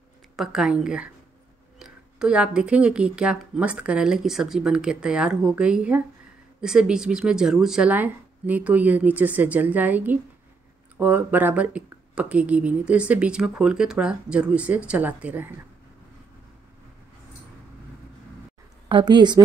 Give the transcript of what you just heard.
पकाएंगे। तो ये आप देखेंगे कि क्या मस्त करेले की सब्ज़ी बनके तैयार हो गई है। इसे बीच बीच में ज़रूर चलाएं, नहीं तो ये नीचे से जल जाएगी और बराबर एक पकेगी भी नहीं। तो इसे बीच में खोल के थोड़ा ज़रूर इसे चलाते रहें। अभी इसमें।